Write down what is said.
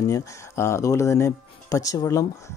അതുപോലെ തന്നെ പച്ചവെള്ളം.